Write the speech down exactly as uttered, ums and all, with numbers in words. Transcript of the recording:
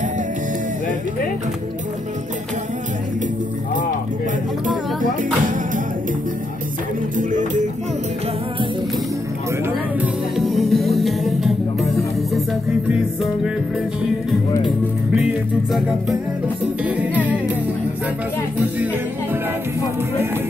Vous avez vidé? Ah, ok. C'est nous tous les deux qui C'est sacrifice sans réfléchir. Oubliez tout ça qu'a fait nous souffrir. C'est façon pour tirer pour la vie.